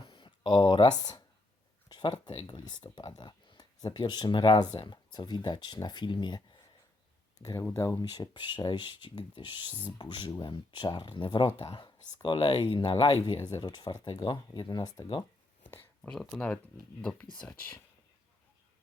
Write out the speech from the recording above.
Oraz 4 listopada. Za pierwszym razem, co widać na filmie, grę udało mi się przejść, gdyż zburzyłem czarne wrota. Z kolei na live'ie 04.11 można to nawet dopisać.